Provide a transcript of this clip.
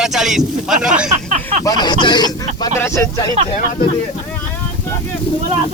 40, 15, 15 40, 1540. जय माता दी.